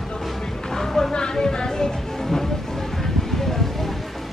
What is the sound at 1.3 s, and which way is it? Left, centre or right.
Music, left.